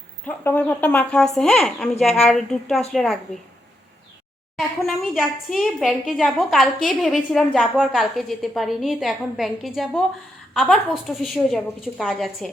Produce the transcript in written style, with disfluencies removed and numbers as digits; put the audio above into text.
টমের ভাতটা মাখা আছে, হ্যাঁ আমি যাই, আর দুধটা আসলে রাখবি। এখন আমি যাচ্ছি ব্যাংকে যাব। কালকেই ভেবেছিলাম যাব, আর কালকে যেতে পারিনি। তো এখন ব্যাংকে যাব, আবার পোস্ট অফিসেও যাব, কিছু কাজ আছে।